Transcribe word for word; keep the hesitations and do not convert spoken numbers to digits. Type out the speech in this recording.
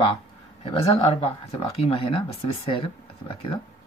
هيبقى زائد أربعة، هتبقى قيمة هنا بس بالسالب، هتبقى كده.